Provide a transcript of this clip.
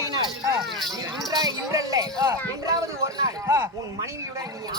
நீ இன்றல்ல, என்றாவது ஒரு நாள் உன் மனைவியுடன் நீ.